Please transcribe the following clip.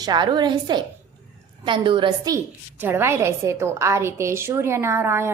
સારું રહેશે, તંદુરસ્તી જળવાઈ રહેશે. તો આ રીતે સૂર્યનારાયણ.